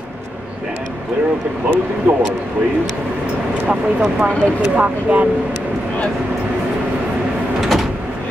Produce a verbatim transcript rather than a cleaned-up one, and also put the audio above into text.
Stand clear of the closing doors, please. Oh, please don't try and make me talk again.